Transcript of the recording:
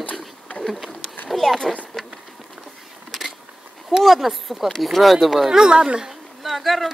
Блядь. Холодно, сука. Играй давай. Ну ладно.